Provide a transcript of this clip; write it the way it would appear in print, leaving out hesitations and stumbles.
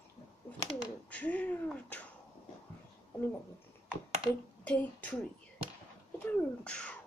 I mean, take three.